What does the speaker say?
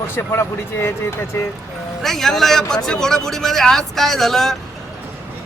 पक्ष फोडाफोडीचे याचे त्याचे. नाही, यांना या पक्ष फोडाफोडीमध्ये आज काय झालं?